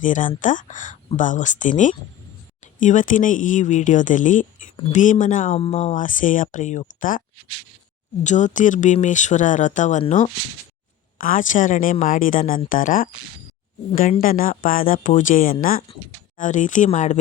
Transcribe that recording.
ಅಂತ ಭಾವಿಸ್ತೀನಿ. ಇವತ್ತಿನ ಈ ವಿಡಿಯೋದಲ್ಲಿ ಭೀಮನ ಅಮಾವಾಸ್ಯೆಯ ಪ್ರಯುಕ್ತ ಜ್ಯೋತಿರ್ಭೀಮೇಶ್ವರ ವ್ರತವನ್ನು ಆಚರಣೆ ಮಾಡಿದ ನಂತರ ಗಂಡನ ಪಾದ ಪೂಜೆಯನ್ನು ಯಾವ ರೀತಿ ಮಾಡಬೇಕು.